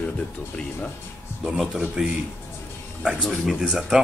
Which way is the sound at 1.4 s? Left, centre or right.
Centre.